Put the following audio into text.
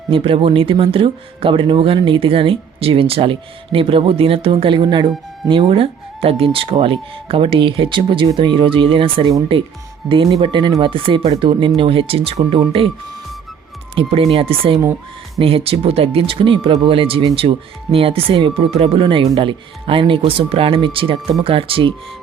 నీ ప్రభు నీతిమంతుడు కాబట్టి నువ్వు కానీ నీతిగానే జీవించాలి. నీ ప్రభు దీనత్వం కలిగి ఉన్నాడు, నీవు కూడా తగ్గించుకోవాలి. కాబట్టి హెచ్చింపు జీవితం ఈరోజు ఏదైనా సరే ఉంటే, దేన్ని బట్టైనా నువ్వు అతిశయపడుతూ నిన్ను హెచ్చించుకుంటూ ఉంటే, ఇప్పుడే నీ అతిశయము నీ హెచ్చింపు తగ్గించుకుని ప్రభు వలె జీవించు. నీ అతిశయం ఎప్పుడు ప్రభులోనే ఉండాలి. ఆయన నీ కోసం ప్రాణమిచ్చి రక్తము కార్చి.